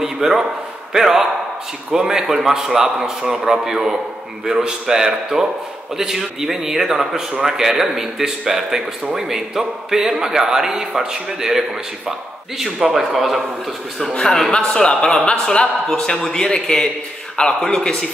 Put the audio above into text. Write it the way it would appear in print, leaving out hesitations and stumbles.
Libero, però siccome col muscle up non sono proprio un vero esperto, ho deciso di venire da una persona che è realmente esperta in questo movimento per magari farci vedere come si fa. Dici un po' qualcosa appunto su questo movimento. Allora, muscle up possiamo dire che, allora, quello che si